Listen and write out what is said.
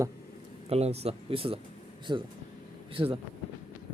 Kallansa, Visa, Visa, Visa.